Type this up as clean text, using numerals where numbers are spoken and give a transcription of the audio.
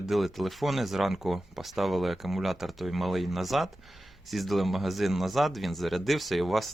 Телефони зранку, поставили акумулятор той малий назад, з'їздили в магазин назад, він зарядився, і у вас.